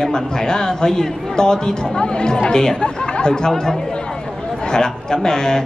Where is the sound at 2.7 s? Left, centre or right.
Left.